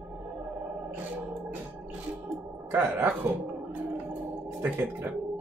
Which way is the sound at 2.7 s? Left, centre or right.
Right.